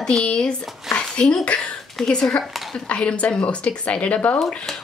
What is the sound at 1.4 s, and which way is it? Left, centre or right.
Speech, left.